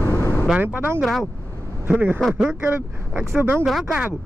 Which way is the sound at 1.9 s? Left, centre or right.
Right.